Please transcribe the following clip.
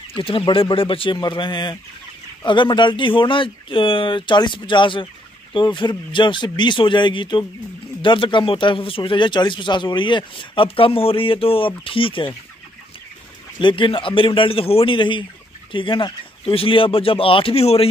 इतने बड़े बड़े बच्चे मर रहे हैं। अगर मोर्टेलिटी हो ना 40-50, तो फिर जब से 20 हो जाएगी तो दर्द कम होता है, फिर सोचता है यार 40-50 हो रही है, अब कम हो रही है तो अब ठीक है। लेकिन अब मेरी मोर्टेलिटी तो हो नहीं रही, ठीक है ना। तो इसलिए अब जब 8 भी हो रही।